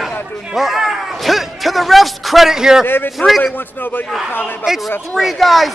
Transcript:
Well, to the ref's credit here, David, nobody wants to know about your comment about the ref's it's three credit. guys.